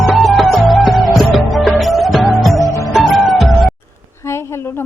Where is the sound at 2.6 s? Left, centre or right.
Left.